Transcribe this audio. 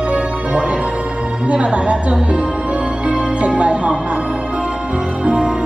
希望大家鍾意，情為何物。